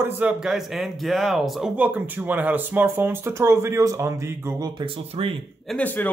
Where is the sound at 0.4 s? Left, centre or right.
Centre.